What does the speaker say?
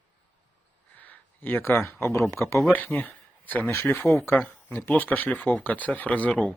Яка обробка поверхні? Це не шліфовка, не плоска шліфовка, це фрезеровка.